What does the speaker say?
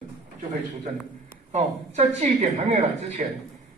就可以出征。哦，在祭典还没有来之前。